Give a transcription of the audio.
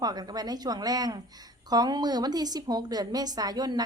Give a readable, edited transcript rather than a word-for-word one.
พ้อกันกับแอดในช่วงแลงของมื้อวันที่ 16 เดือนเมษายนนะ